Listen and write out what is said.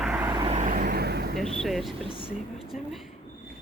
Така шерсть красива в тебе.